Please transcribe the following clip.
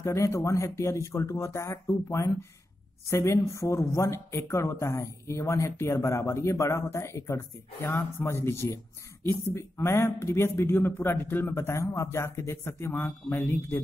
करें तो 1 hectare equal to होता है 2.741 एकड़ होता है। ये 1 हेक्टेयर बराबर, ये बड़ा होता है एकड़ से, यहाँ समझ लीजिए। इस मैं प्रीवियस वीडियो में पूरा डिटेल में बताया हूँ, आप जाके देख सकते हैं, वहाँ मैं लिंक दे।